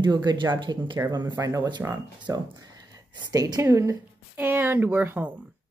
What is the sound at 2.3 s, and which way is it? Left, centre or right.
Speech, right.